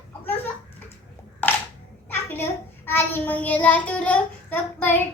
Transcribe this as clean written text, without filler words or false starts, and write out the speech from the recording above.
आपण असं टाकलं आणि मग लाटलं.